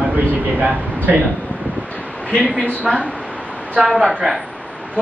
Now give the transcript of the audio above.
गइसकेका छैनन्। फिलिपिन्समा चारवटा ट्र्याक।